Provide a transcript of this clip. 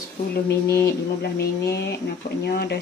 10 minit, 15 minit, nampaknya dah.